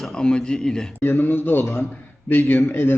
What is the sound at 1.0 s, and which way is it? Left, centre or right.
A man's voice, left.